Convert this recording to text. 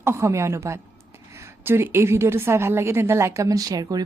অসমীয়া অনুবাদ। যদি এই ভিডিঅ'টো চাই ভাল লাগে, তেন্তে like, comment, share কৰিব।